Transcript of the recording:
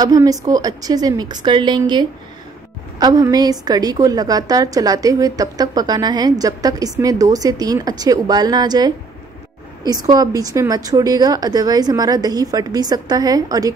अब हम इसको अच्छे से मिक्स कर लेंगे। अब हमें इस कढ़ी को लगातार चलाते हुए तब तक पकाना है जब तक इसमें 2 से 3 अच्छे उबाल ना आ जाए। इसको आप बीच में मत छोड़िएगा, अदरवाइज़ हमारा दही फट भी सकता है और ये